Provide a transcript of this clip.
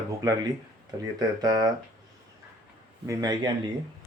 भूक लागली तर येता येता मी मॅगी आणली.